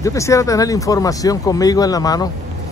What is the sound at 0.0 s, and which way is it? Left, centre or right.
Speech, centre.